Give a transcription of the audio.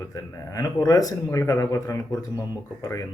തന്നെ അങ്ങനെ കുറേ സിനിമകളിലെ കഥാപാത്രങ്ങളെക്കുറിച്ച് മമ്മൂക്ക പറയുന്നു.